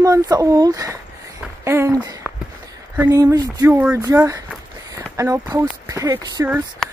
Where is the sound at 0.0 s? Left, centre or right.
Right.